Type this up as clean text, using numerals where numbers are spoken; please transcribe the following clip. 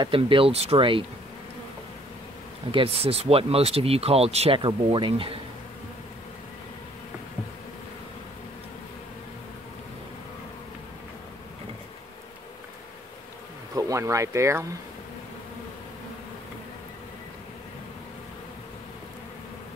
Let them build straight. I guess this is what most of you call checkerboarding. Put one right there.